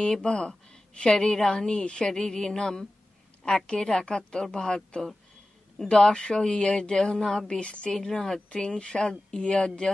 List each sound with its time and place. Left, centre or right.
0.2 s a woman's voice: left
7.5 s a woman's voice: left
7.9 s a woman's voice: centre
8.6 s a woman's voice: left